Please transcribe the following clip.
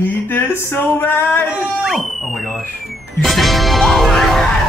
Need this so bad. Oh my gosh. You stink. Oh my god!